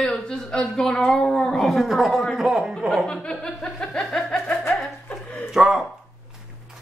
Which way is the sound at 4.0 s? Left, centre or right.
Centre.